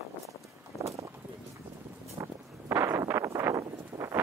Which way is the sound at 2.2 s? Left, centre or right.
Right.